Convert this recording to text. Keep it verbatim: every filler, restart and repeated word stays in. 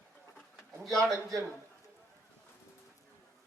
அஞ்சா நெஞ்சன்.